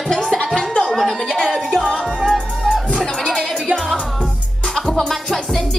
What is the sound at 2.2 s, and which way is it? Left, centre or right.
Music, centre.